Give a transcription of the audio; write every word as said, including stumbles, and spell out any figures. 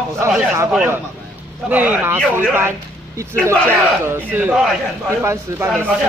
我上次查过了，内麻石斑一只的价格是一般石斑的四。